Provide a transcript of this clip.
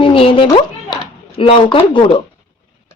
নিয়ে নেব লঙ্কার গুঁড়ো।